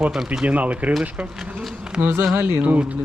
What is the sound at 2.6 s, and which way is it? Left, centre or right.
Speech, right.